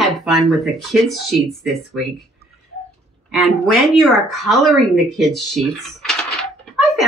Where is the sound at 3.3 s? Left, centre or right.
Centre.